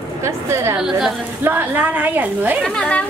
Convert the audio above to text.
कस्तो राम्रो। ल ल लाएर आइहाल्नु है।